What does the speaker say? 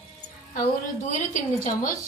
ଆଉ 2ରୁ 3 ଚାମଚ।